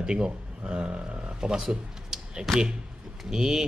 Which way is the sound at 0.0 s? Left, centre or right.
Right.